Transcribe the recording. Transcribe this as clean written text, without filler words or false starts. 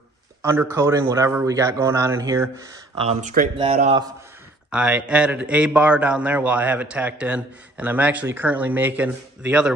undercoating, whatever we got going on in here. Scrape that off. I added a bar down there while I have it tacked in, and I'm actually currently making the other